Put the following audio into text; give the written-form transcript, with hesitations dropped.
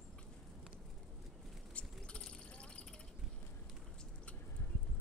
(no speech)